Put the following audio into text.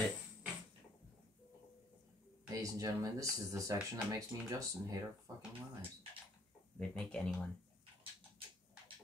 Ladies and gentlemen, this is the section that makes me and Justin hate our fucking lives. It'd make anyone.